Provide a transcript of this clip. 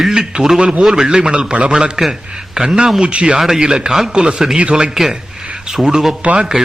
வெள்ளித் துருவல் போல் வெள்ளை மணல் பளபளக்க, கண்ணாமூச்சி ஆடையில கால் கொலச நீ தொலைக்க, சூடுவப்பா.